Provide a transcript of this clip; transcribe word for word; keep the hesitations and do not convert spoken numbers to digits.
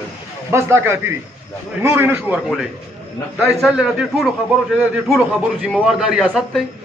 بس دا کافي دی، نور یې نشو ورکولی. دا یې چل دی. د دې ټولو خبرو چې د دې ټولو خبرو ذمهوار دا ریاست دی.